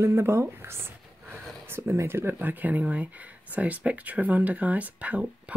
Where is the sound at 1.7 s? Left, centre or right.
Right.